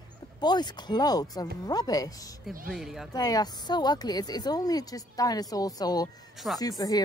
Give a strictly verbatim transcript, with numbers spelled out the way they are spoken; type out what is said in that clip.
The boys' clothes are rubbish. They're really ugly. They are so ugly. It's, it's only just dinosaurs or Trucks. Superheroes.